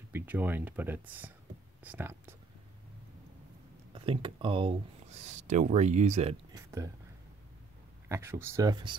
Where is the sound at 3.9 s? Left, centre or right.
Right.